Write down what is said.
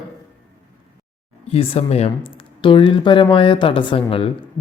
ഈ സമയം തൊഴിൽപരമായ തടസ്സങ്ങൾ.